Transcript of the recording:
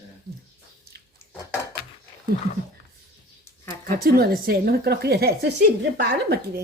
เขาชื่อหน่วยละแสนมันก็เครียดแท้ซื้อสิ้นซื้อปลาแล้วมากิน